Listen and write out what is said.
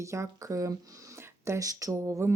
Як те, що ви.